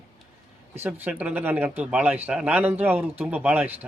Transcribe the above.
ರಿಷಬ್ ಶೆಟ್ಟರ್ ಅಂದರೆ ನನಗಂತೂ ಭಾಳ ಇಷ್ಟ. ನಾನಂತೂ ಅವ್ರಿಗೆ ತುಂಬ ಭಾಳ ಇಷ್ಟ.